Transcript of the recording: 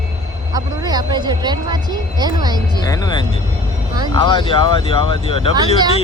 આપણું નહીં, આપણે જે ટ્રેનમાં છીએ એનું એન્જિન. એનું એન્જિન. આવા દ્યો, આવા દ્યો, આવા દ્યો. WD.